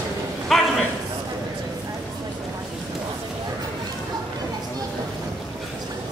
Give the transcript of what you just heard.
Hajime!